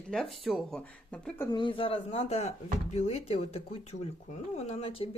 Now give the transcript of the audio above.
Для всього. Наприклад, мені зараз треба відбілити отаку тюльку. Ну, вона наче.